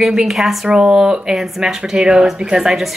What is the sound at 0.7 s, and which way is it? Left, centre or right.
A woman's voice, right.